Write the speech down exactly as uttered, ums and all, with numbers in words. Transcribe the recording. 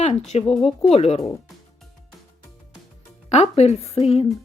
Помаранчевого кольору. Апельсин.